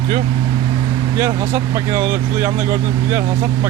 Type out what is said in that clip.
Diyor. Diğer hasat makineleri, şurada yanında gördüğünüz gibi diğer hasat